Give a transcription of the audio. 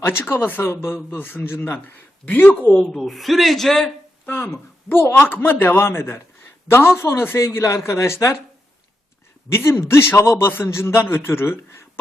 Açık hava basıncından büyük olduğu sürece, tamam mı? Bu akma devam eder. Daha sonra sevgili arkadaşlar, bizim dış hava basıncından ötürü.